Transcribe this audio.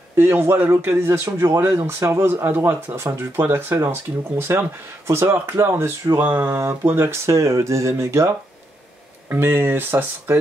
Et on voit la localisation du relais, donc Servoz à droite, enfin du point d'accès là en ce qui nous concerne. Faut savoir que là on est sur un point d'accès des Méga, mais ça serait